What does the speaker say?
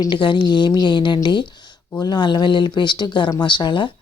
పిండి కానీ ఏమి వేయనండి. ఓన్లీ అల్లం వెల్లుల్లి పేస్ట్, గరం మసాలా.